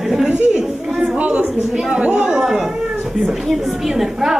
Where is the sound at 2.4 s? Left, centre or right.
Centre.